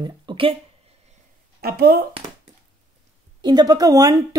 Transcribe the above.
Okay, அப்போது இந்த பக்கம் 1.